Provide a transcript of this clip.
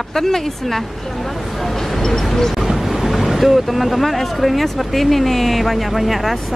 Yaptın mı isna? Tuh teman-teman, es krimnya seperti ini nih, banyak-banyak rasa.